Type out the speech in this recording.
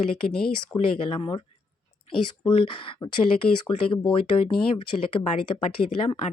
ছেলেকে নিয়ে স্কুলে গেলাম। ওর স্কুল, ছেলেকে স্কুল থেকে বই টই নিয়ে ছেলেকে বাড়িতে পাঠিয়ে দিলাম। আর।